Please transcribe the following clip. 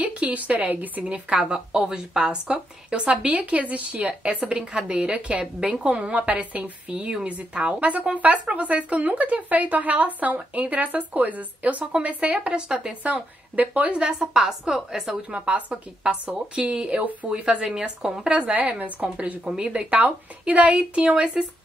Que easter egg significava ovos de Páscoa. Eu sabia que existia essa brincadeira, que é bem comum aparecer em filmes e tal, mas eu confesso pra vocês que eu nunca tinha feito a relação entre essas coisas. Eu só comecei a prestar atenção depois dessa Páscoa, essa última Páscoa que passou, que eu fui fazer minhas compras, né, minhas compras de comida e tal, e daí tinham esses